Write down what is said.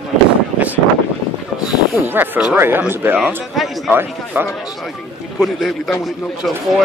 Oh, referee, that was a bit hard. Aye, fuck. Put it there, we don't want it knocked off.